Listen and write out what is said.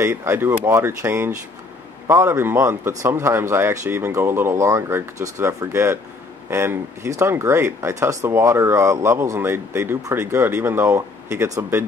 I do a water change about every month, but sometimes I actually even go a little longer just because I forget. And he's done great. I test the water levels and they do pretty good, even though he gets a bit